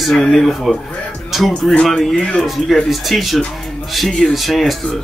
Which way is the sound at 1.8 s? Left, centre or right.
Centre.